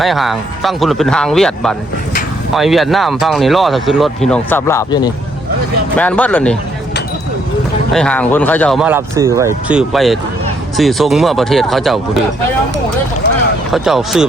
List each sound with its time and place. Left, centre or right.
0.0 s speech: centre
7.9 s speech: centre
13.2 s boat: left
13.7 s speech: centre